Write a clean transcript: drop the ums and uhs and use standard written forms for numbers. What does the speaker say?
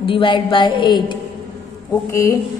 Divide by 8. Okay.